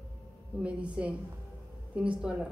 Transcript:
Y me dice, tienes toda la